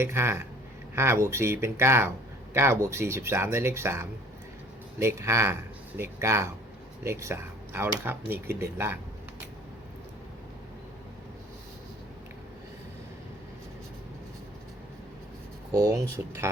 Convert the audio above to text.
ข 5 5บวก4เป็น 9 9บวก4 13ได้เลข 3 เลข 5 เลข 9 เลข 3 เอาละครับ นี่คือเด่นล่าง โค้งสุดท้าย